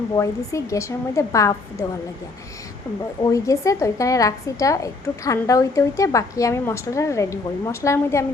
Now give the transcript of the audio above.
বয় দিছি গ্যাসের মধ্যে বাফ দেওয়ার লাগিয়া। ওই গেছে, তো ওইখানে রাখছিটা একটু ঠান্ডা হইতে হইতে বাকি আমি মশলাটা রেডি করি। মশলার মধ্যে আমি।